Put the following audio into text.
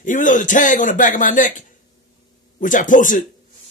Even though the tag on the back of my neck, which I posted.